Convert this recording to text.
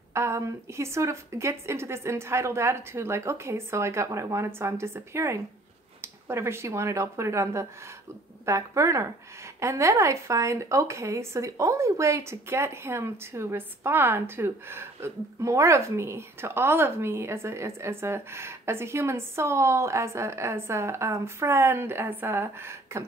He sort of gets into this entitled attitude like, okay, so I got what I wanted, so I'm disappearing. Whatever she wanted, I'll put it on the back burner. And then I find, okay, so the only way to get him to respond to more of me, to all of me as a human soul, as a friend, as a